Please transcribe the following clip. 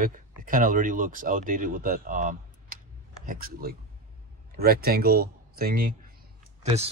It kind of already looks outdated with that hex, like rectangle thingy. This